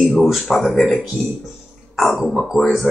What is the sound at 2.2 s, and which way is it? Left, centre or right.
Speech, centre.